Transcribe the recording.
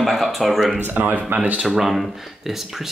Back up to our rooms, and I've managed to run this pretty